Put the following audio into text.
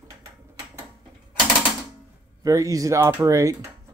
Very easy to operate.